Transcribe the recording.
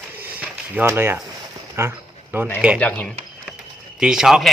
ยอดเลยอ่ะ อ่ะนนท์ ไหน แกะ ผมอยากเห็น G-Shock.